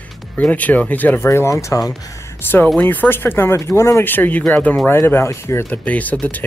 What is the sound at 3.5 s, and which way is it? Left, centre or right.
Speech, left.